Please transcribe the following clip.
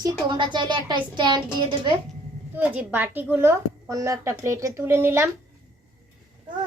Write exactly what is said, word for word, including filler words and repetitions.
তোমরা চাইলে একটা স্ট্যান্ড দিয়ে দেবে। তো এই যে বাটিগুলো অন্য একটা প্লেটে তুলে নিলাম।